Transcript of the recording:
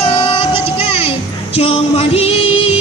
阁一摆，充满。